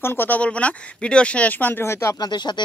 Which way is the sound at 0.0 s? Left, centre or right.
Left.